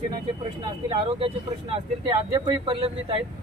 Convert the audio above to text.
शिक्षणाचे प्रश्न असतील, आरोग्याचे प्रश्न असतील, ते अद्यापही प्रलंबित आहेत.